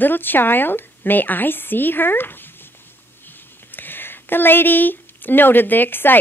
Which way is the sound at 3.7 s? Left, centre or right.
Left.